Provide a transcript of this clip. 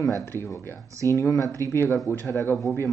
मैत्री हो गया। सीनियोमेट्री भी अगर पूछा जाएगा वो भी।